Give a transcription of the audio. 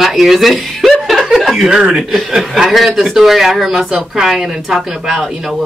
My ears in. You heard it. I heard the story. I heard myself crying and talking about, you know, what